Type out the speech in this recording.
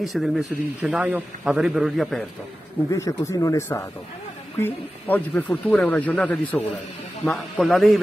Inizio del mese di gennaio avrebbero riaperto, invece così non è stato. Qui oggi per fortuna è una giornata di sole, ma con la neve.